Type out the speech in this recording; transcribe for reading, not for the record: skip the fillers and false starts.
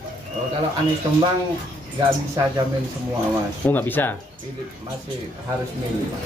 Oh, kalau anis kembang nggak bisa jamin semua, Mas. Oh, nggak bisa? Pilih, masih harus milih, Mas.